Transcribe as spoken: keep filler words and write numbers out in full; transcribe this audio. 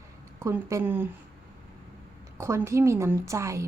คุณเป็นคนที่มีน้ำใจ